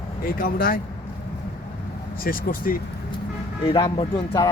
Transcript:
এই কামনায় শেষ করছি এই রামবাটুয়ান চারা।